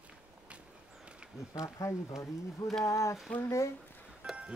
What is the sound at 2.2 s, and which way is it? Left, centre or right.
Speech, centre.